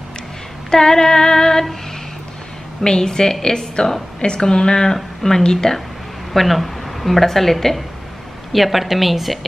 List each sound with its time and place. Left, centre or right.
0.7 s female singing: centre
2.8 s female singing: centre
4.2 s speech: left
4.9 s female singing: centre
6.3 s a woman's voice: centre